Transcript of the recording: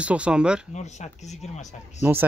91 08 28.